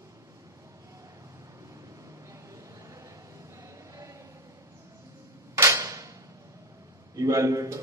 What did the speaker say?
Evaluator.